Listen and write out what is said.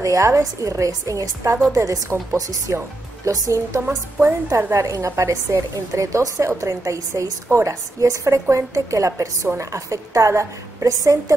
De aves y res en estado de descomposición. Los síntomas pueden tardar en aparecer entre 12 o 36 horas y es frecuente que la persona afectada presente.